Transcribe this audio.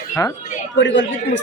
হ্যাঁ। পরিকল্পিত।